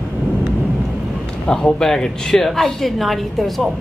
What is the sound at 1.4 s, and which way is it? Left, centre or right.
A woman's voice, centre.